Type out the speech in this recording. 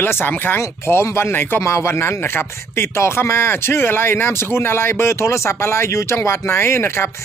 ละ3ครั้งพร้อมวันไหนก็มาวันนั้นนะครับ ติดต่อเข้ามาชื่ออะไรนามสกุลอะไรเบอร์โทรศัพท์อะไรอยู่จังหวัดไหนนะครับ